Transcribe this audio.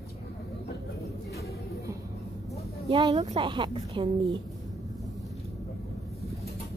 Yeah, it looks like Hex candy.